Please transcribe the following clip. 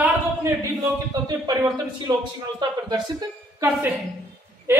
जो अपने D block के तत्व परिवर्तनशील ऑक्सीकरण अवस्था प्रदर्शित करते हैं।